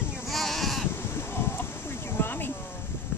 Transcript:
Where's your mommy?